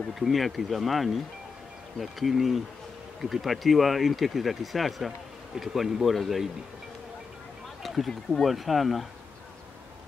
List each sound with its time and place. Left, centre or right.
0.1 s speech: centre
7.8 s a sound: centre
8.3 s speech: centre